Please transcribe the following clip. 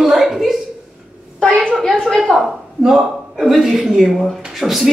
Like this? Да, я чу это. Но вытряхни его, чтобы.